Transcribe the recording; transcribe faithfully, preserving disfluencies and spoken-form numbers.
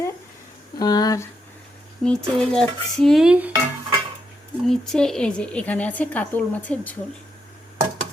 আর নিচে যাচ্ছি, নিচে এই যে এখানে আছে কাতল মাছের ঝোল।